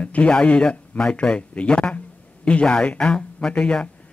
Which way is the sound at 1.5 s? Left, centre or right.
Left.